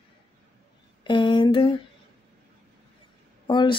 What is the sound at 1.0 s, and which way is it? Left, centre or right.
Speech, centre.